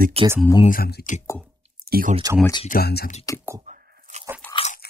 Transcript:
느끼해서 못 먹는 사람도 있겠고, 이걸 정말 즐겨하는 사람도 있겠고.